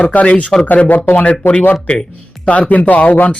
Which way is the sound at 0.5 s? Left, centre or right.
Left.